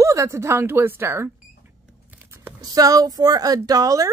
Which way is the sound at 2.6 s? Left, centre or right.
Right.